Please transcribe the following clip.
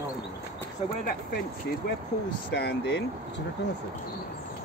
So where that fence is, where Paul's standing.